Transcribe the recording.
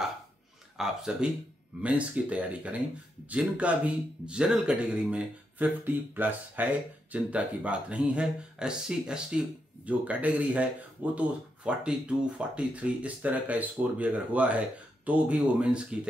आप सभी मेंस की तैयारी करें। जिनका भी जनरल कैटेगरी में 50 प्लस है, चिंता की बात नहीं है। SC ST जो कैटेगरी है वो तो 42, 43 इस तरह का स्कोर भी अगर हुआ है तो भी वो मेंस की।